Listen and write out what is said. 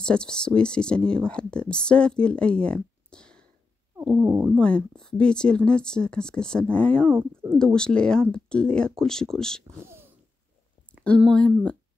في السويسي تاني واحد بزاف ديال الأيام. والمهم في بيتي البنات كانت جالسة معايا، ندوش ليها، نبدل ليها كلشي كلشي. المهم.